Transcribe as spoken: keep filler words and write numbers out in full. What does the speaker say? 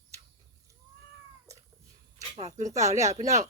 ฝากกินเปล่าแล้วพี่น้อง